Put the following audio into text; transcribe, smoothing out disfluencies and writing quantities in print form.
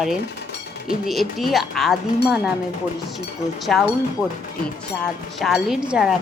এটি আদিমা নামে পরিচিত। চাউলপট্টি, চালের যারা।